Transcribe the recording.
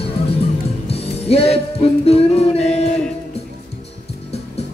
예쁜 두 눈에.